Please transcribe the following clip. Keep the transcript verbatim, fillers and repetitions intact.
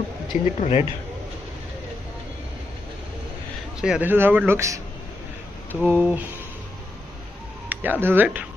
Change it to red. So yeah, this is how it looks. So yeah, this is it.